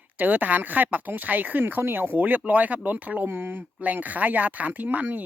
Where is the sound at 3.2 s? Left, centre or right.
Right.